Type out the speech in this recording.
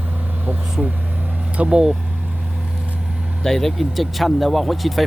6 สูบเทอร์โบ Direct Injection แต่ว่าหัวฉีดไฟ